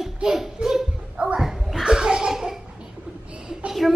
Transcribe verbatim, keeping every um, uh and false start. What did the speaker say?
You're